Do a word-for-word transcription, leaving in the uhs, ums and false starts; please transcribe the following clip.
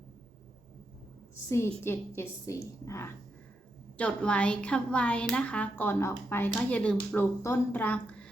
สี่เจ็ดเจ็ดสี่นะคะ จดไว้คับไว้นะคะ ก่อนออกไปก็อย่าลืมปลูกต้นรัก